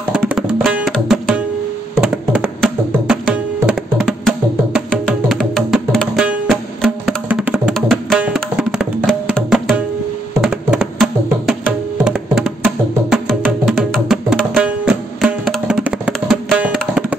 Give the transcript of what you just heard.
(no speech)